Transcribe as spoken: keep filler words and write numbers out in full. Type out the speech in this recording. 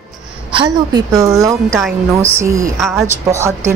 Hello people, long time no see. आज बहुत दिन।